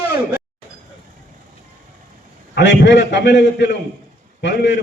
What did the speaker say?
அதே போல தமிழகத்திலும் பல்வேறு.